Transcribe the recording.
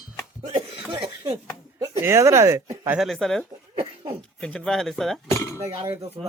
ఏదరా అది? పైసలు ఇస్తలేదు, పింఛన్ పైసలు ఇస్తారా?